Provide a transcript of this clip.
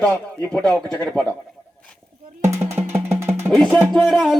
ఈ పూట ఒక చక్కటి పాట. విషజ్వరాలు.